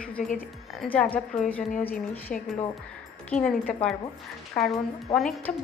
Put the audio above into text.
সুযোগে যা যা প্রয়োজনীয় জিনিস সেগুলো কিনে নিতে পারবো, কারণ অনেকটা।